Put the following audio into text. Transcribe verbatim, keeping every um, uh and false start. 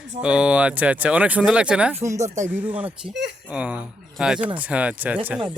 ও আচ্ছা আচ্ছা, অনেক সুন্দর লাগছে না? সুন্দর, তাই ভিডিও বানাচ্ছি। ও আচ্ছা আচ্ছা আচ্ছা। দেখো না।